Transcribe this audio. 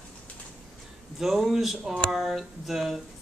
Those are the